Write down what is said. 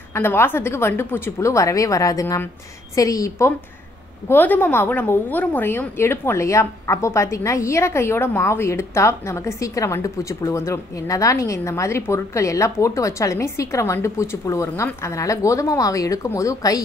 அந்த வாசத்துக்கு வண்டு பூச்சி புழு வரவே வராதுங்க. சரி, இப்போ கோதுமை மாவு நம்ம ஒவ்வொரு முறையும் எடுப்போம் இல்லையா, அப்போ பார்த்தீங்கன்னா ஈரக்கையோட மாவு எடுத்தால் நமக்கு சீக்கிரம் வண்டு பூச்சி புழு வந்துடும். என்னதான் நீங்கள் இந்த மாதிரி பொருட்கள் எல்லாம் போட்டு வச்சாலுமே சீக்கிரம் வண்டு பூச்சி புழு வருங்க. அதனால் கோதுமை மாவை எடுக்கும் போது கை